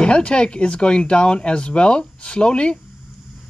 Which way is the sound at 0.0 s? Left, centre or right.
Left.